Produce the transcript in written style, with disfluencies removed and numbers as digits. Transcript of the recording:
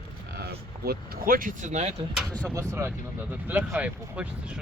От хочеться, знаєте, щось обосрати іноді, для хайпу, хочеться щось.